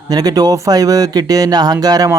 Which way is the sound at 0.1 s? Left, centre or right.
Right.